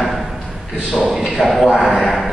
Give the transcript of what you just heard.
Che so, il capo area.